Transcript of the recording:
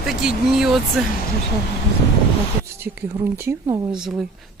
Такі дні оце. А тут стільки ґрунтів навезли.